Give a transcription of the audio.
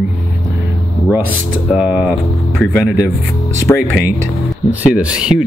Rust preventative spray paint. You can see this huge